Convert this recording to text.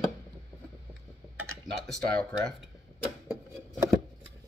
Not the Stylecraft.